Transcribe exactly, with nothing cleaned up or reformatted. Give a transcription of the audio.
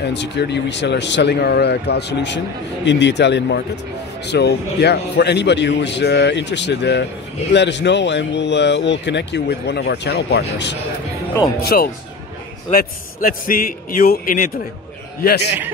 And security resellers selling our uh, cloud solution in the Italian market. So yeah, for anybody who is uh, interested, uh, let us know and we'll uh, we'll connect you with one of our channel partners. Cool. So let's let's see you in Italy. Yes.